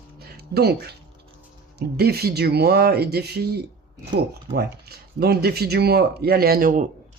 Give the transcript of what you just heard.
Donc, défi du mois et défi court. Ouais. Donc, défi du mois, il y a les 1 euro.